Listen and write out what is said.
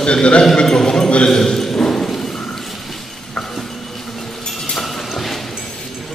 İsteyenlere mikrofonu vereceğiz.